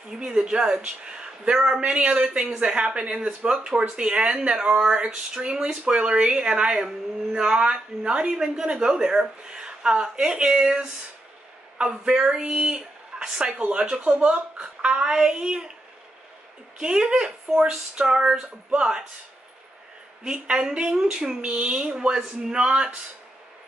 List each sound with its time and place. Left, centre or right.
0.1 s speech: centre
16.8 s speech: centre
20.2 s speech: centre
21.4 s speech: right